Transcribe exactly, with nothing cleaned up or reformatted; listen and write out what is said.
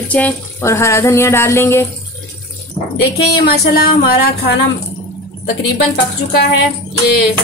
मिर्चें और हरा धनिया डाल लेंगे। देखें ये माशाल्लाह हमारा खाना तकरीबन पक चुका है। ये।